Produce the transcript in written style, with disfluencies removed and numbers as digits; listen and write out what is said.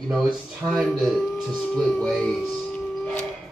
You know, it's time to split ways.